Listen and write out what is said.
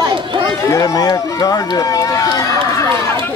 Get it, Mia. Charge it.